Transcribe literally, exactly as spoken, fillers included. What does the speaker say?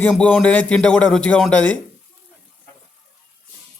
గింపుగా ఉంటేనే తింటే కూడా రుచిగా ఉంటుంది.